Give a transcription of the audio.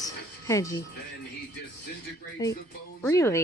Hedgie. Like, really?